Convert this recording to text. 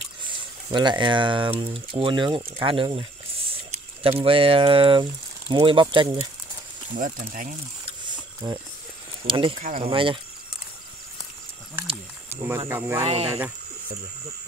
Với lại cua nướng, cá nướng này. Chấm với muối bóp chanh nha. Muối thần thánh. Đấy. Ăn đi, thoải mái nha. Mời tất cả mọi người ăn cùng nha.